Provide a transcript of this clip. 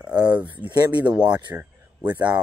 You can't be the watcher without